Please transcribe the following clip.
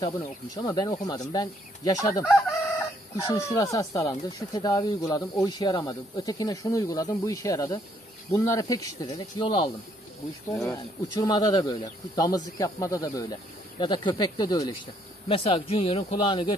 Kitabını okumuş ama ben okumadım. Ben yaşadım. Kuşun şurası hastalandı. Şu tedavi uyguladım. O işe yaramadı. Ötekine şunu uyguladım. Bu işe yaradı. Bunları pekiştirerek yol aldım. Bu iş böyle yani. Uçurmada da böyle. Damızlık yapmada da böyle. Ya da köpekte de öyle işte. Mesela Junior'ın kulağını